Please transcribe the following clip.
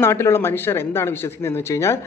നാട്ടിലുള്ള മനുഷ്യർ എന്താണ് വിശ്വസിക്കുന്നതെന്ന് വെച്ച് കഴിഞ്ഞാൽ.